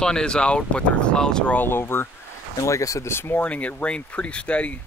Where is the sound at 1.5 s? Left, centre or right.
Left.